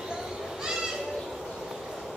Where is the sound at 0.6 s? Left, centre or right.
Right.